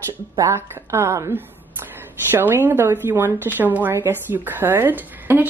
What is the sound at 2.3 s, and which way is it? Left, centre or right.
Speech, right.